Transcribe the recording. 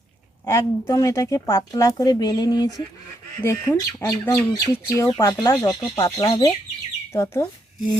একদম এটাকে পাতলা করে বেলে নিয়েছি। দেখুন একদম রুটির চেয়েও পাতলা, যত পাতলা হবে তত।